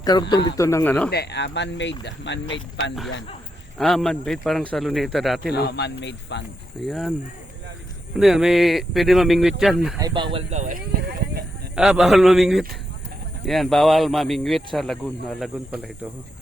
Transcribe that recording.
Karugtong dito ng ano? Hindi, man-made pond yan. Ah, man-made, parang sa Luneta dati, no? Man-made pond. Ayan. Ano yan, may pwede mamingwit yan. Ay, bawal daw eh. Ah, bawal mamingwit. Yan, bawal mamingwit sa lagoon. Ah, lagoon pala ito.